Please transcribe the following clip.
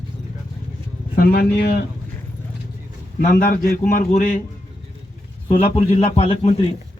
सन्माननीय नामदार जयकुमार गोरे, सोलापूर जिल्हा पालकमंत्री.